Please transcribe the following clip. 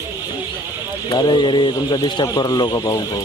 अरे घरी तुमचा डिस्टर्ब करून लोक पाहून पाहून.